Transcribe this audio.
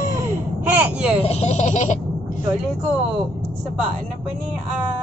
Hek je. Tak boleh kot. Sebab apa ni.